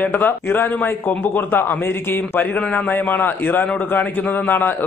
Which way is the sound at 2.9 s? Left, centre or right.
Left.